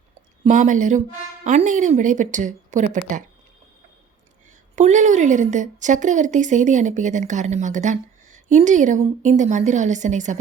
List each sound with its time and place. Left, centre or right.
0.4 s a woman's voice: right
4.7 s a woman's voice: right